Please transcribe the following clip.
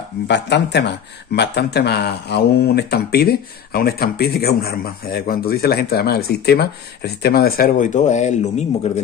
Bastante más a un Stampede que a un arma. Cuando dice la gente, además, el sistema de servo y todo es lo mismo que el del